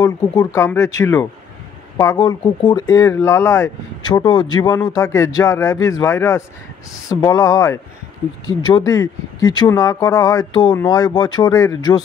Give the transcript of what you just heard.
কুকুর কামড়েছিল। পাগল কুকুর এর লালায় ছোট জীবাণু থাকে যা র্যাবিস ভাইরাস বলা হয়। যদি কিছু না করা হয় তো 9 বছরের।